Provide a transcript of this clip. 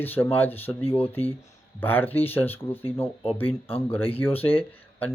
સમાજ સદીઓથી ભારતીય સંસ્કૃતિનો અભિન્ન અંગ રહ્યો છે. અને.